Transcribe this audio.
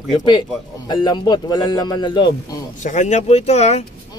Yupi. Ang lambot, walang laman na loob. Sa kanya po ito ha.